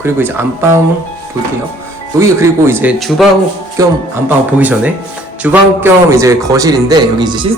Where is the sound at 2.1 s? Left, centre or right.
Centre.